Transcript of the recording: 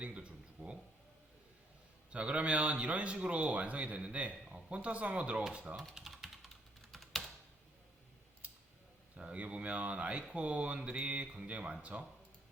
패딩도 좀 주고. 자, 그러면 이런 식으로 완성이 됐는데 폰터스 한번 들어봅시다. 자, 여기 보면 아이콘들이 굉장히 많죠.